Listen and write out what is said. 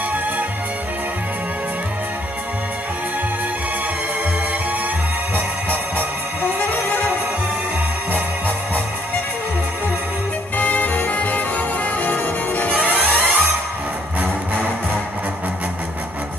(no speech)